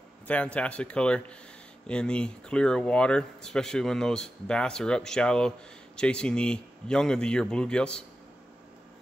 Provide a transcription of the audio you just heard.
Fantastic color in the clearer water, especially when those bass are up shallow, chasing the young of the year bluegills.